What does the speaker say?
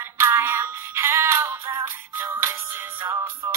I am hellbound. No, this is all for.